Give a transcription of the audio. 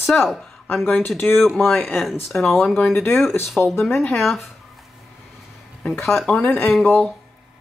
So I'm going to do my ends, and all I'm going to do is fold them in half and cut on an angle.